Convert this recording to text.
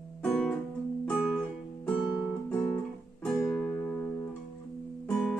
(no speech)